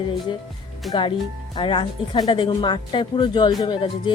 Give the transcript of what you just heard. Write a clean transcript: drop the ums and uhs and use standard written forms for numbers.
এই যে গাড়ি, আর এখানটা দেখুন মাঠটায় পুরো জল জমে গেছে। যে।